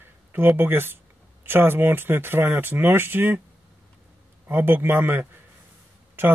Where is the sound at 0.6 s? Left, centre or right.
Right.